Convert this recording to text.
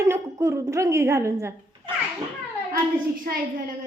नको करून रंगी घालून जा. आता शिक शाळेत जायला.